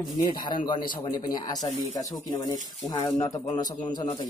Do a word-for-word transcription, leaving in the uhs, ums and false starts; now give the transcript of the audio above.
निर्धारण गर्नेछ भन्ने पनि आशा लिएका छौँ, किनभने उहाँ न त बोल्न सक्नुहुन्छ न त।